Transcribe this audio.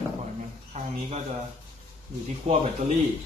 ปล่อยมันข้างนี้ก็จะอยู่ที่ขั้วแบตเตอรี่